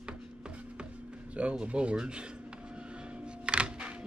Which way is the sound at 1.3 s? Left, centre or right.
Right.